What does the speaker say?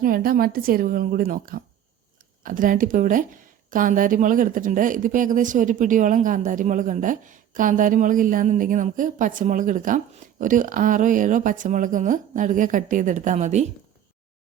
വേണ്ട മറ്റ് ചേരുവകളും കൂടി നോക്കാം. അതിനായിട്ട് ഇപ്പോൾ ഇവിടെ കാന്താരി മുളക് എടുത്തിട്ടുണ്ട്. ഇതിപ്പോൾ ഏകദേശം ഒരു പിടിയോളം കാന്താരി മുളകുണ്ട്. കാന്താരി മുളക് ഇല്ലാന്നുണ്ടെങ്കിൽ നമുക്ക് പച്ചമുളക് എടുക്കാം. ഒരു 6ഓ 7ഓ പച്ചമുളകൊന്ന് നടുകെ കട്ട് ചെയ്തെടുത്താൽ മതി.